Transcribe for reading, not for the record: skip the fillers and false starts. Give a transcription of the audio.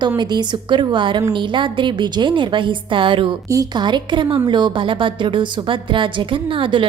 9 శుక్రవారం నీలాద్రి బిజే నిర్వహిస్తారు. ఈ కార్యక్రమంలో బలభద్రుడు, సుభద్ర, జగన్నాథుల.